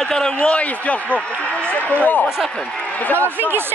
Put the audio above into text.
I don't know what he's just Wait, what's happened? No, I think he's.